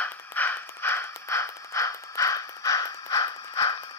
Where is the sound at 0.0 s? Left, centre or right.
Left.